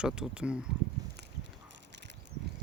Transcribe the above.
Що тут? Ну.